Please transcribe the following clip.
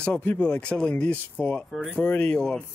Saw people like selling these for 30 or